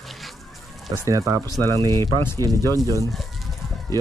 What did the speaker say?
Tapos tinatapos na lang ni Pangsky, ni John John.